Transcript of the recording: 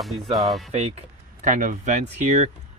These fake kind of vents here.